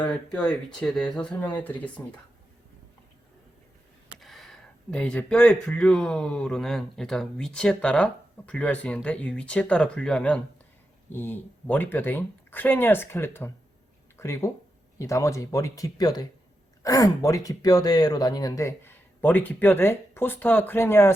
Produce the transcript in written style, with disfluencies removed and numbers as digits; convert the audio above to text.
뼈의 위치에 대해서 설명해 드리겠습니다. 네, 이제 뼈의 분류로는 일단 위치에 따라 분류할 수 있는데, 이 위치에 따라 분류하면 이 머리뼈대인 cranial skeleton, 그리고 이 나머지 머리 뒷뼈대로 나뉘는데, 머리 뒷뼈대 postcranial.